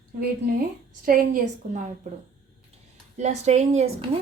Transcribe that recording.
వీటిని స్ట్రెయిన్ చేసుకుందాం. ఇప్పుడు ఇలా స్ట్రెయిన్ చేసుకుని.